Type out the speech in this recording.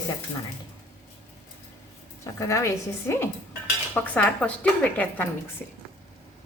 వేసేస్తున్నానండి. చక్కగా వేసేసి ఒకసారి ఫస్ట్ ఇది పెట్టేస్తాను మిక్సీ.